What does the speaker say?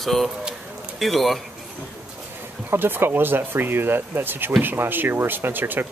So either one. How difficult was that for you, that situation last year where Spencer took